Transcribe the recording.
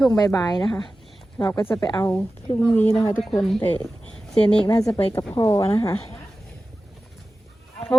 ช่วงบ่ายๆนะคะ เราก็จะไปเอาพรุ่งนี้นะคะ ทุกคนแต่เจเนกน่าจะไปกับพ่อนะคะ